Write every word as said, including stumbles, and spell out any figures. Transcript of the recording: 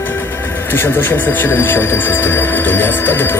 W tysiąc osiemset siedemdziesiątym szóstym roku do miasta doprowadzono